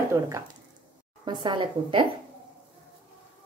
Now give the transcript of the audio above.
ചേർത്ത് കൊടുക്കാം. മസാലക്കൂട്ട്.